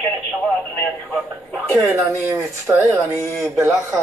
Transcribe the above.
כן, תשובה, אדוני הנכבד. כן, אני מצטער, אני בלחץ.